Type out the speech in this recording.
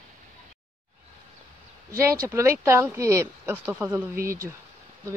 Gente, aproveitando que eu estou fazendo vídeo do